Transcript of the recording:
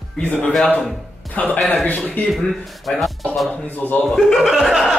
Diese Bewertung. Da hat einer geschrieben, mein Arsch war noch nie so sauber.